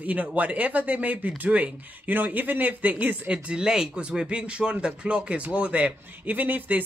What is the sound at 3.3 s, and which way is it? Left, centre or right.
Speech, right.